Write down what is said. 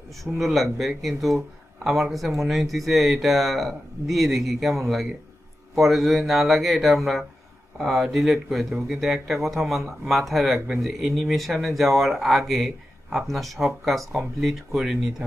সুন্দর লাগবে, কিন্তু আমার কাছে মনে হইতেছে এটা দিয়ে দেখি কেমন লাগে, পরে যদি না লাগে এটা আমরা ডিলিট করে দেবো। কিন্তু একটা কথা মাথায় রাখবেন যে অ্যানিমেশনে যাওয়ার আগে আপনার সব কাজ কমপ্লিট করে নিতে হবে।